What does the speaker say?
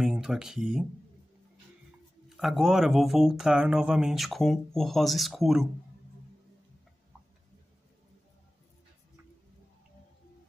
Aqui. Agora vou voltar novamente com o rosa escuro.